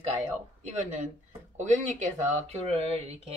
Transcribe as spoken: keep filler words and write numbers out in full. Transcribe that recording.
까요? 이거는 고객님께서 귤을 이렇게.